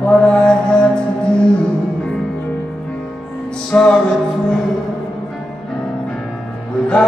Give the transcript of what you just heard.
What I had to do and saw it through. Without.